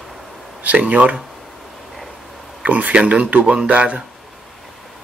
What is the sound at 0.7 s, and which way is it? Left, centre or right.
Speech, right.